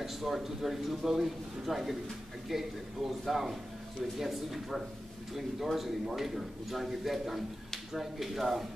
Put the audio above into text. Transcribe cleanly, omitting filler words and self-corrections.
Next door, 232 building, we're trying to get a gate that pulls down so they can't sleep in front between the doors anymore either. We're trying to get that done. We're trying to get